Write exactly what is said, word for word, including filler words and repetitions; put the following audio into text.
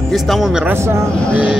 Aquí estamos, mi raza. Eh,